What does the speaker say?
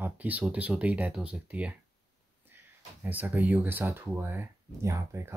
आपकी सोते सोते ही डेथ हो सकती है। ऐसा कईयों के साथ हुआ है यहाँ पे।